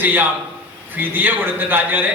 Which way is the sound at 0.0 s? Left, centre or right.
Right.